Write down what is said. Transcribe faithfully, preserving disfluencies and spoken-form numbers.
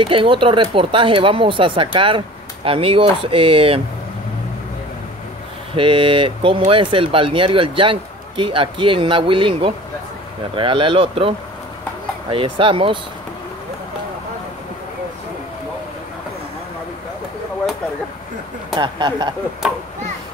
Que en otro reportaje vamos a sacar, amigos, eh, eh, cómo es el balneario El Yankee aquí en Nahuilingo. Me regala el otro. Ahí estamos.